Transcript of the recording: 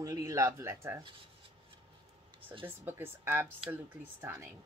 Love Letter. So this book is absolutely stunning.